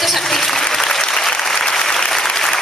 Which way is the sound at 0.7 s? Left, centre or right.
Centre.